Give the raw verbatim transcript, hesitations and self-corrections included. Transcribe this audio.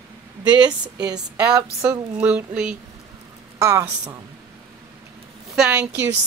This is absolutely awesome. Thank you.